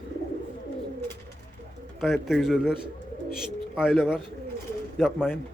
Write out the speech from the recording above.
Gayet de güzeller. Şşt, aile var. Yapmayın.